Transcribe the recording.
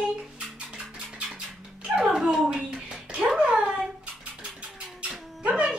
Come on, boy. Come on. Come on.